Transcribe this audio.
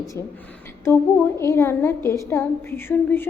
তবুও এই রান্নার টেস্টটা ভীষণ ভীষণ।